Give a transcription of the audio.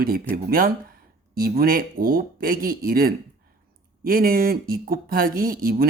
대입해보면 2분의 5 빼기 1은 얘는 2 곱하기 2분의